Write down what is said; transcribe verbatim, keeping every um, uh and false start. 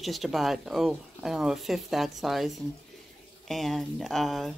Just about, oh, I don't know, a fifth that size, and, and uh,